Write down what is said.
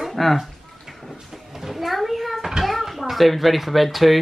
Now we have that one. Stephen's ready for bed too.